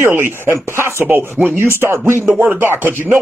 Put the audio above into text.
Nearly impossible when you start reading the Word of God, because you know.